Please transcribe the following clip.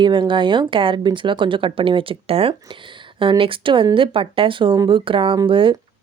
வெங்காயம், கேரட் பீன்ஸ்லாம் கொஞ்சம் கட் பண்ணி வச்சுக்கிட்டேன். நெக்ஸ்ட்டு வந்து பட்டை, சோம்பு, கிராம்பு.